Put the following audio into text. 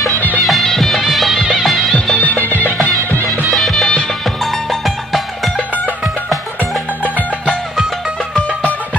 (no speech)